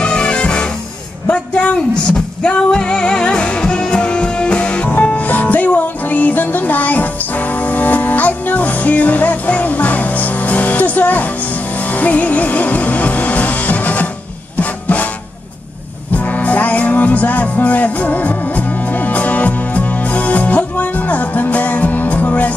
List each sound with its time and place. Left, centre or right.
0.0 s music: centre
1.3 s a sound: centre
2.4 s music: centre
16.1 s music: left